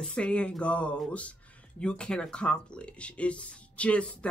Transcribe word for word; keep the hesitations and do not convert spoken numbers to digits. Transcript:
The saying goes, you can accomplish. It's just